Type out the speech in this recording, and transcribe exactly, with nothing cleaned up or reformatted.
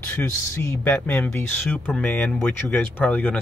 To see Batman v Superman, which you guys probably gonna